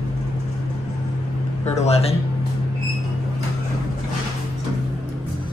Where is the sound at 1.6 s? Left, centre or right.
Centre.